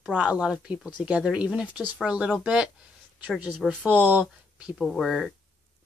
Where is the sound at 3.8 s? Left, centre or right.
Right.